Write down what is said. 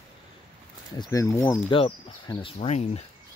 It's been warmed up and it's rained.